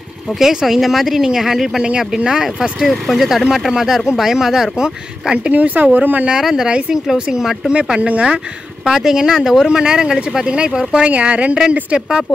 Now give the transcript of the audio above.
Okay, so இந்த மாதிரி நீங்கள் ஹேண்டில் பண்ணீங்க அப்படின்னா ஃபஸ்ட்டு கொஞ்சம் தடுமாற்றமாக தான் இருக்கும், பயமாக தான் இருக்கும். கண்டினியூஸாக 1 மணி நேரம் அந்த ரைசிங் க்ளோசிங் மட்டுமே பண்ணுங்கள். பார்த்தீங்கன்னா அந்த 1 மணி நேரம் கழித்து பார்த்தீங்கன்னா இப்போ குறைங்க, ரெண்டு ரெண்டு ஸ்டெப்பாக.